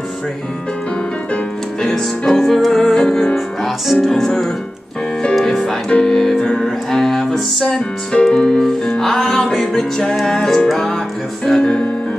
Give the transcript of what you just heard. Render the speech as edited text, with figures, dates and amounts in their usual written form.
Afraid. This rover crossed over. If I never have a cent, I'll be rich as Rockefeller.